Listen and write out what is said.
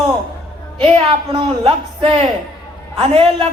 એ આપણું લક્ષ્ય છે અને એ.